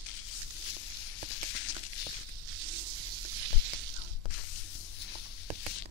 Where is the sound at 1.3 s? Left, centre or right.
Left.